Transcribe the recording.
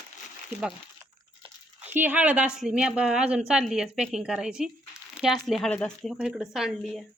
ही बघा, ही हळद असली. मी अजून चालली आहे पॅकिंग करायची. ही असली हळद असते. हो का, इकडं सांडली आहे.